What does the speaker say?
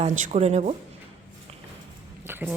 Lunch করে নেব। এখানে।